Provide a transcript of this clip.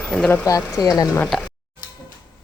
ఇందులో ప్యాక్ చేయాలన్నమాట.